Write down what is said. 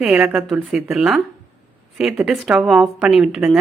ஏலக்காய் தூள் சேர்த்துடலாம். சேர்த்துட்டு ஸ்டவ் ஆஃப் பண்ணி விட்டுடுங்க.